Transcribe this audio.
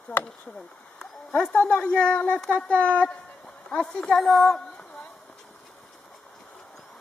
Reste en arrière, lève ta tête. Assis galop.